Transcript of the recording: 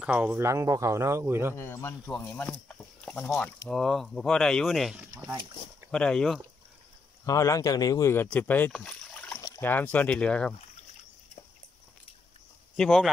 เข้าหลังบ่เข้าเนาะอุ้ยเนาะ เออ มันช่วงนี้มันฮ้อน อ๋อ บ่พอได้อยู่นี่ พอได้ พอได้อยู่ เอา หลังจากนี้อุ้ยก็สิไปยามส่วนที่เหลือครับ 16 หล